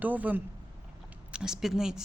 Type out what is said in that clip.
Спідниці.